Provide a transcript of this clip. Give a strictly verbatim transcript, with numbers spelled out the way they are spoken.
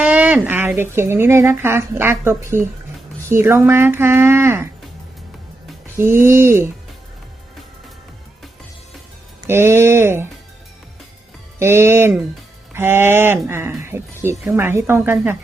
N อ่าเด็กเขียนอย่างนี้เลยนะคะ ลากตัว P ขีดลงมาค่ะ P A N pan อ่า ให้ขีดขึ้นมาให้ตรงกันค่ะ